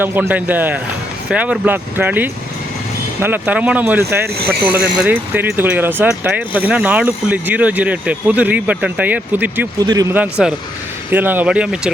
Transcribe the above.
கொண்ட இந்த favour black trolley நல்ல தரமான முறையில் தயாரிக்கப்பட்டுள்ளது என்பதை தெரிவித்துக் கொள்கிறோம் சார். டயர் பார்த்தீங்கன்னா 4.008, புது ரீபட்டன் டயர், புது டியூப், புது ரிம் தாங்க சார். இதில் நாங்கள் வடிவமைச்சிருக்கோம்.